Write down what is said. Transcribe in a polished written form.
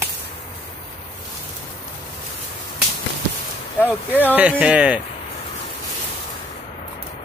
É o quê, homem? É.